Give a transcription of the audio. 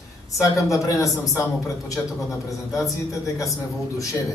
Сакам да пренесам само пред почетокот на презентациите дека сме воодушевени.